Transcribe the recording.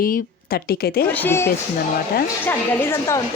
3:30కి అయితే దింపేస్తుంది అనమాట. గలీజ్ అంతా.